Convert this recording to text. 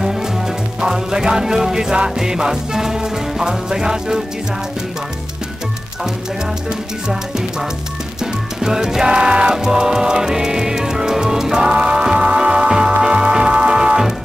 Arigatou gozaimasu. Arigatou gozaimasu. Arigatou gozaimasu. The Japanese Roomba.